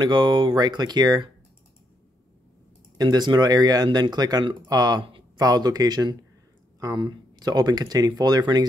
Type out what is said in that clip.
Go right click here in this middle area and then click on file location. So open containing folder for an